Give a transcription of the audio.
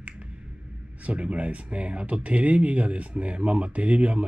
それぐらいですね。あとテレビがですね、まあまあテレビはまあ